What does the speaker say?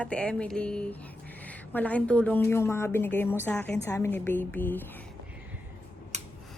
Ate Emily. Malaking tulong yung mga binigay mo sa akin, sa amin ni baby.